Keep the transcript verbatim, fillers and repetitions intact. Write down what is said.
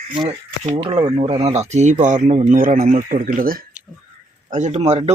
നമ്മൾ ചൂടുള്ള വെണ്ണൂറാണ് കേട്ടോ, തീ പാറുന്ന വെണ്ണൂറാണ് നമ്മൾ ഇട്ട് കൊടുക്കേണ്ടത്. അത് വെച്ചിട്ട് മുരട്.